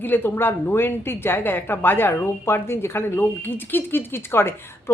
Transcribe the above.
গেলে তোমরা নো এন্ট্রির জায়গায় একটা বাজার রোববার দিন যেখানে লোক গিজগিজ গিজগিজ করে।